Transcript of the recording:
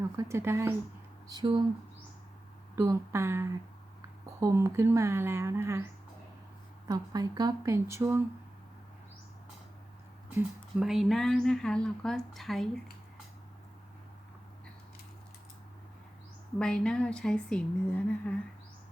เราก็จะได้ช่วง ดวงตาคมขึ้นมาแล้วนะคะ ต่อไปก็เป็นช่วง ใบหน้านะคะ เราก็ใช้ ใบหน้าเราใช้สีเนื้อนะคะ